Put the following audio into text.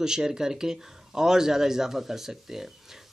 को शेयर करके और ज़्यादा इजाफा कर सकते हैं।